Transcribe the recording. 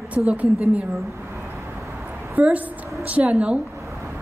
To look in the mirror. First channel.